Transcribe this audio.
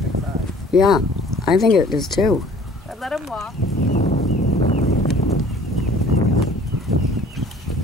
Yeah, I think it is too. But let him walk.